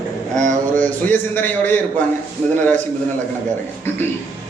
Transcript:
ஒரு சுய சிந்தனையோடயே இருப்பாங்க மிதுன ராசி மிதுன லக்னக்காரங்க.